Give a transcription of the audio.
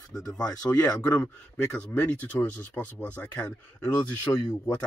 the device. So yeah, I'm gonna make as many tutorials as possible as I can in order to show you what